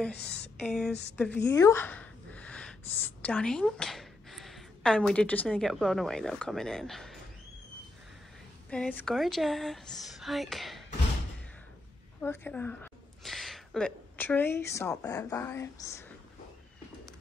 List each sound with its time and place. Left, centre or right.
0.1 s speech: left
0.6 s speech: centre
8.6 s speech: centre
12.2 s a woman's voice: centre